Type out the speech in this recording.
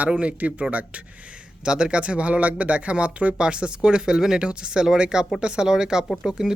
দারুণ একটি প্রোডাক্ট, যাদের কাছে ভালো লাগবে দেখা মাত্রই পারচেস করে ফেলবেন। এটা হচ্ছে সালোয়ারের কাপড়টা, সালোয়ারের কাপড়টাও কিন্তু